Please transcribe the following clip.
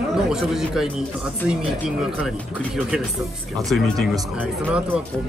のお食事会に熱いミーティングがかなり繰り広げられてたんですけど。熱いミーティングですか。はい、その後はこう。